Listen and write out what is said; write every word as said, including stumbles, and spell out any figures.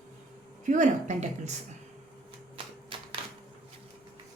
Queen of Pentacles.